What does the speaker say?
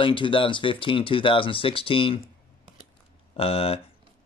2015, 2016.